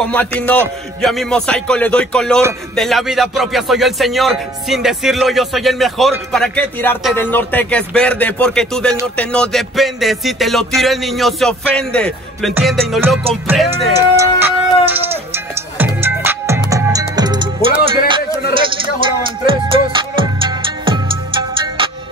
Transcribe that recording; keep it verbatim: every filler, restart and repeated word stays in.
Como a ti no, yo a mi mosaico le doy color. De la vida propia soy yo el señor. Sin decirlo yo soy el mejor. ¿Para qué tirarte del norte que es verde? Porque tú del norte no dependes. Si te lo tiro el niño se ofende. Lo entiende y no lo comprende. Jurado tiene derecho a una réplica. Jurado en tres, dos, uno.